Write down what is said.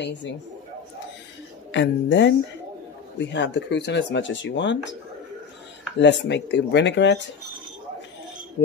Amazing. And then we have the crouton as much as you want. Let's make the vinaigrette.